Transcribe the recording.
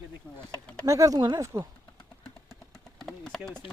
मैं कर दूंगा ना इसको। इसके।